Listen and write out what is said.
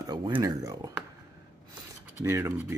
A winner though. Needed them to be.